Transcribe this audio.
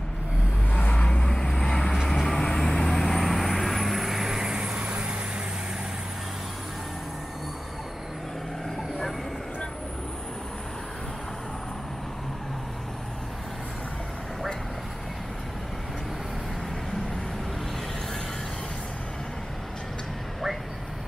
(no speech)